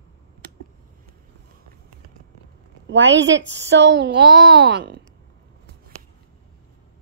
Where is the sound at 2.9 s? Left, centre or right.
Right.